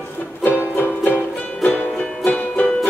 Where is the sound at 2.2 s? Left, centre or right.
Left.